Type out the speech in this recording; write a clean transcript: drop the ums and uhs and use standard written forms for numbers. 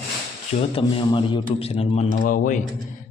જો તમે અમારી યુટ્યુબ ચેનલમાં નવા હોય.